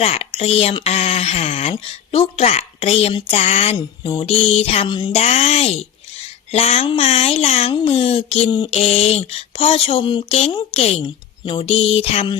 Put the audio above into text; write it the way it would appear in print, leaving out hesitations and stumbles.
ตระเตรียมอาหาร ลูกตระเตรียมจาน หนูดีทำได้ ล้างไม้ล้างมือกินเอง พ่อชมเก่งเก่ง หนูดีทำ